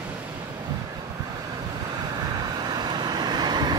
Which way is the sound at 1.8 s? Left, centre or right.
Right.